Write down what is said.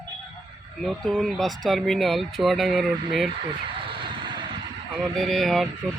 নতুন bus terminal, Chuadanga road, Meherpur. আমাদের এই হাট।